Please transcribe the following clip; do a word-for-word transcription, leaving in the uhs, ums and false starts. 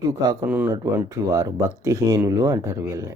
కాకనున్నటువంటి వారు భక్తిహీనులు అంటారు వీళ్ళని.